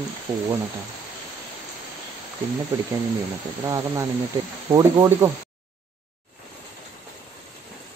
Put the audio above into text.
പോവാണ് കേട്ടോ. പിന്നെ പിടിക്കാൻ മീനൊക്കെ ഇവിടെ ആകെ നനഞ്ഞിട്ട്. ഓടിക്കോ ഓടിക്കോ.